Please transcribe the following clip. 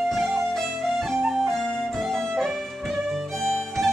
(no speech)